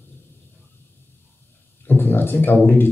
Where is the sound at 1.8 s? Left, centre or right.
Left.